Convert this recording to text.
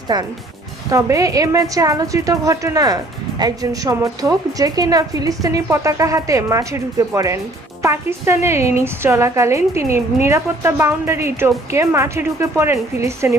তবে এ ম্যাচে আলোচিত ঘটনা, একজন সমর্থক যে কিনা ফিলিস্তিনি পতাকা হাতে মাঠে ঢুকে পড়েন। পাকিস্তানের ইনিংস চলাকালীন তিনি নিরাপত্তা বাউন্ডারি টপকে মাঠে ঢুকে পড়েন ফিলিস্তিনি।